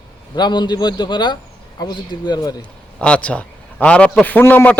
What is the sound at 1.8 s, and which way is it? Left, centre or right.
Speech, left.